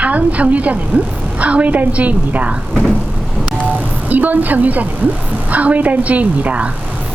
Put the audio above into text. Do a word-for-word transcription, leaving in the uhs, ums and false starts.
다음 정류장은 화훼단지입니다. 이번 정류장은 화훼단지입니다.